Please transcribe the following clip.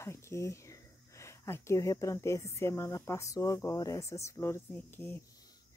Aqui eu replantei essa semana, passou agora essas flores aqui.